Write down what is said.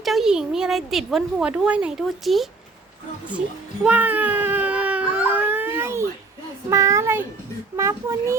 เจ้าหญิงมีอะไรติดบนหัวด้วยไหนดูจิ สิว้าย ม้าอะไรม้าโพนี่